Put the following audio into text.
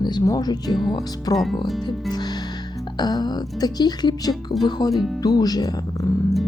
Зможуть його спробувати. Такий хлібчик виходить дуже.